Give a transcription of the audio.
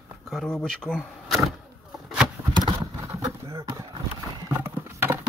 Коробочку. Так.